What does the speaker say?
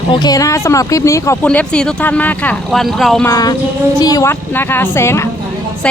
โอเคนะคะสำหรับคลิปนี้ขอบคุณ FC ทุกท่านมากค่ะ วันเรามาที่วัดนะคะ แสง